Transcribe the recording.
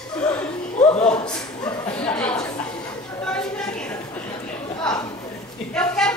Nossa. Ó, eu quero.